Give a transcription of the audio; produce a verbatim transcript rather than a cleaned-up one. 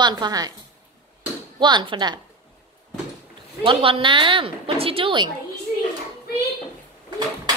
One for Hải. One for Dad. One for Nam. What you doing?